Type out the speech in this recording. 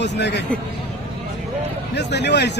नाही काही नुसतं लिवायचं.